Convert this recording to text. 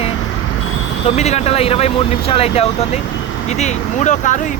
9 గంటల 23 నిమిషాలు అయితే అవుతుంది. ఇది మూడో కారు.